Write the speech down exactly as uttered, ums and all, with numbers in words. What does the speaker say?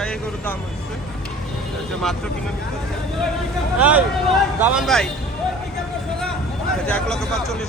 এই গরুর দাম হচ্ছে যে মাত্র কিনে নিতেছে। এই দামান ভাই, এই যে এক লক্ষ পাঁচচল্লিশ।